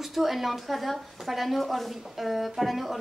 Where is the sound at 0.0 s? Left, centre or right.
Centre.